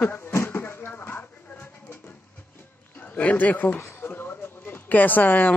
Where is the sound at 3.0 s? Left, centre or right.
Left.